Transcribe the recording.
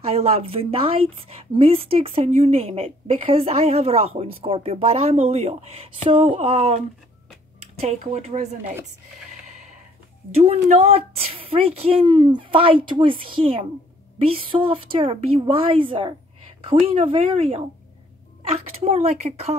I love the knights, mystics, and you name it, because I have Rahu in Scorpio, but I'm a Leo. So take what resonates. Do not freaking fight with him. Be softer, be wiser. Queen of Ariel, act more like a